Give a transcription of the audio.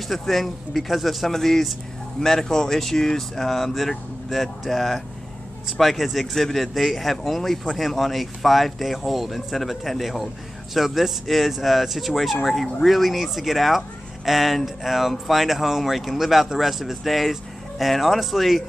The thing, because of some of these medical issues that Spyke has exhibited, they have only put him on a 5-day hold instead of a 10-day hold. So this is a situation where he really needs to get out and find a home where he can live out the rest of his days. And honestly,